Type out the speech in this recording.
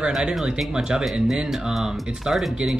And I didn't really think much of it. And then it started getting